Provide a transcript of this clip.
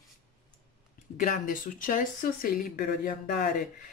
Grande successo, sei libero di andare.